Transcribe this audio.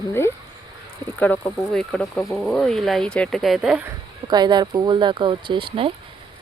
ఇక్కడ ఒక పువ్వు, ఇక్కడ ఒక పువ్వు, ఇలా ఈ చెట్టుకైతే ఒక 5-6 పువ్వుల దాకా వచ్చేసినాయి.